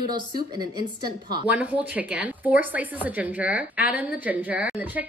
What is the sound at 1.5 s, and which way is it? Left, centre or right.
A woman's voice, centre.